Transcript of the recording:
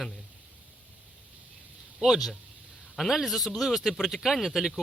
Тканин. Отже, аналіз особливостей протікання та лікування.